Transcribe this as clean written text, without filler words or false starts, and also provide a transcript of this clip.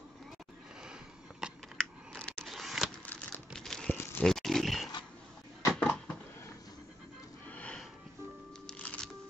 Empty.